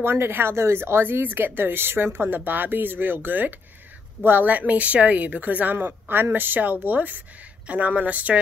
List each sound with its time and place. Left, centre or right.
0.0 s a woman's voice: right